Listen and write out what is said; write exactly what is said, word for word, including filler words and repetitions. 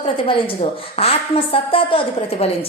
ప్రతిఫలించదు, ఆత్మ సత్తాతో అది ప్రతిఫలించదు.